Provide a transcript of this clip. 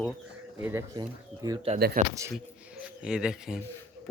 এই দেখেন ভিউটা দেখাচ্ছি, এই দেখেন।